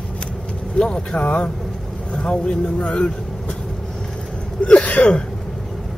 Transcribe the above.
Not a car, a hole in the road.